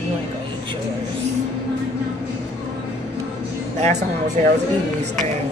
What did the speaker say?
You ain't gonna eat yours. Last time I was here, I was eating these things.